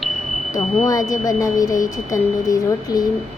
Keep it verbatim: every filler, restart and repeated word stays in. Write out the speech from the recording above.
તો હું આજે બનાવી રહી છું તંદૂરી રોટલી.